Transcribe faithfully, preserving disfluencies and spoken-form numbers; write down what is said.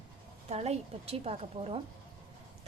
தழை பற்றி பார்க்க போகிறோம்.